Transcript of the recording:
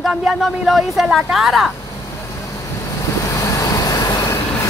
Cambiando mi lo hice la cara.